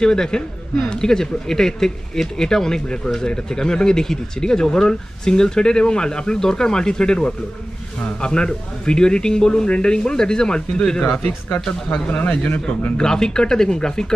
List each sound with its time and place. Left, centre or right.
0.0 s speech: centre
12.1 s speech: left
12.9 s speech: centre